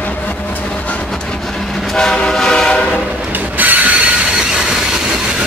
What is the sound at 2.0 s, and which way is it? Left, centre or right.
Train, centre.